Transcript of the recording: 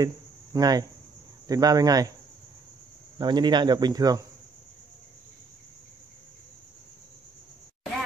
Ngày đến 30 ngày là bệnh nhân đi lại được bình thường.